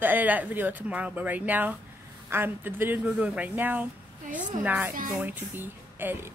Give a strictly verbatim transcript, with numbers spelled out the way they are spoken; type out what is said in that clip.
To edit that video tomorrow, but right now, I'm the video we're doing right now, it's not going to be edited.